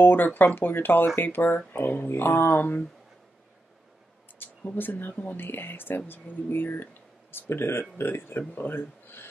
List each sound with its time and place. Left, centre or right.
0.0 s speech: left
4.4 s speech: left